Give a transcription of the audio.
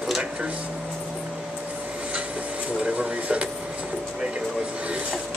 Collectors. For whatever reason, making a noise.